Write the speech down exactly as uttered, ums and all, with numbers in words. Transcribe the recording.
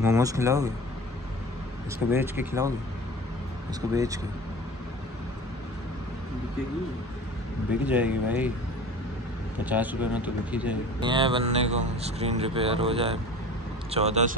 मोमोज खिलाओगे? इसको बेच के खिलाओगे? इसको बेच के बिकेगी? बिक जाएगी भाई, पचास रुपए में तो बिक ही जाएगी। ये बंदे को स्क्रीन रिपेयर हो जाए चौदह सौ।